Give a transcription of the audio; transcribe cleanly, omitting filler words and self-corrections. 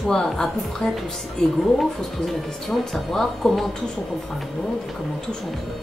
Soit à peu près tous égaux, il faut se poser la question de savoir comment tous on comprend le monde et comment tous on peut.